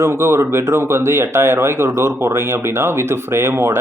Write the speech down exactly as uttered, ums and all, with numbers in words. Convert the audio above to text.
ரூமுக்கு ஒரு பெட்ரூமுக்கு வந்து எட்டாயிரம் ரூபாய்க்கு ஒரு டோர் போடுறீங்க அப்படின்னா வித் ஃப்ரேமோட.